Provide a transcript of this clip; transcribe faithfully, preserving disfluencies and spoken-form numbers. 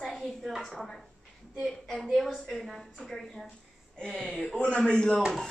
That he'd built on it. There, and there was Una to greet him. Hey, Una, me love.